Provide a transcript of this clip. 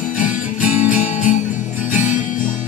(no speech)